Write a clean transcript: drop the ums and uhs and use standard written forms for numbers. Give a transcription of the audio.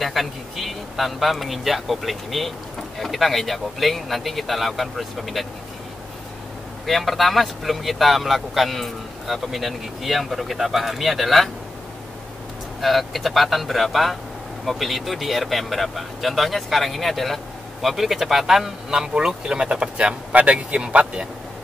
Memindahkan gigi tanpa menginjak kopling. Ini ya, kita nggak injak kopling, nanti kita lakukan proses pemindahan gigi. Oke, yang pertama sebelum kita melakukan pemindahan gigi, yang perlu kita pahami adalah kecepatan berapa mobil itu di RPM berapa. Contohnya sekarang ini adalah mobil kecepatan 60 km per jam pada gigi 4 ya.